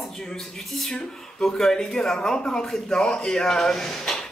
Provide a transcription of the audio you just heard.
C'est du tissu, donc l'aiguille elle va vraiment pas rentrer dedans. Et